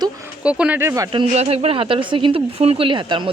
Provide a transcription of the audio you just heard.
কোকোনাটের বাটনগুলো থাকবে, আর হাতার হচ্ছে কিন্তু ফুলকলি হাতার মধ্যে।